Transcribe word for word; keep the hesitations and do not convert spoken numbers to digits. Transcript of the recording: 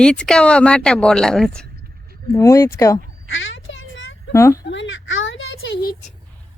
હિંચકાવવા માટે બોલાવે છે. હું હિંચકાવ? આ છે ને. હા. મને આવડે છે હિચ.